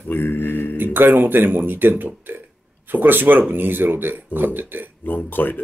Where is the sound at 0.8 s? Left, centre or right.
Right.